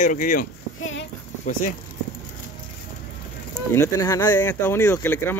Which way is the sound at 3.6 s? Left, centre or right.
Centre.